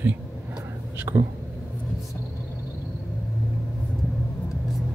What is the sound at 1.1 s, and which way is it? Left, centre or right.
Speech, right.